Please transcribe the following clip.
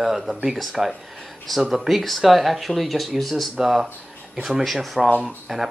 The BigSky. So the BigSky actually just uses the information from an